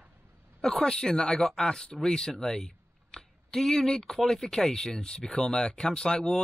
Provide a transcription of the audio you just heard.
A question that I got asked recently: do you need qualifications to become a campsite warden?